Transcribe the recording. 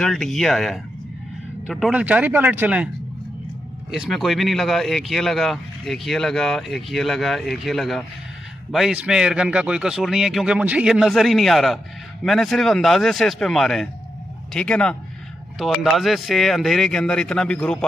Result ये आया है। तो टोटल 4 ही पैलेट चले, इसमें कोई भी नहीं लगा, एक ये लगा, एक ये लगा, एक ये लगा, एक ये लगा। भाई इसमें एयरगन का कोई कसूर नहीं है क्योंकि मुझे ये नज़र ही नहीं आ रहा, मैंने सिर्फ अंदाजे से इस पे मारे हैं, ठीक है ना। तो अंदाजे से अंधेरे के अंदर इतना भी ग्रुप।